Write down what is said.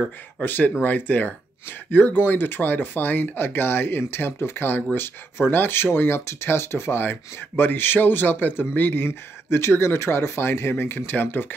Are sitting right there. You're going to try to find a guy in contempt of Congress for not showing up to testify, but he shows up at the meeting that you're going to try to find him in contempt of